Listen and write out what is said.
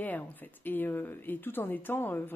En fait, et tout en étant